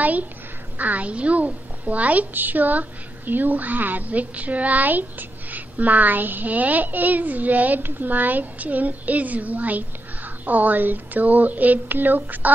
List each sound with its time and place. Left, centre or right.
0.0 s a child's voice: right